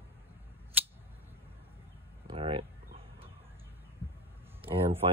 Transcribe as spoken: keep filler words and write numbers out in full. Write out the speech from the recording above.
All right. And finally,